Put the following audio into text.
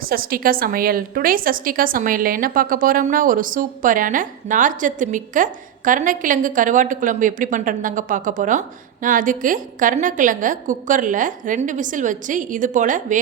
சஷ்டிகா சமையல். டுடே சஷ்டிகா சமையலில் என்ன பார்க்க போகிறோம்னா, ஒரு சூப்பரான நார்ச்சத்து மிக்க கருணக்கிழங்கு கருவாட்டு குழம்பு எப்படி பண்ணுறதுன்னு தாங்க பார்க்க போகிறோம். நான் அதுக்கு கருணக்கிழங்கை குக்கரில் 2 விசில் வச்சு இது போல்.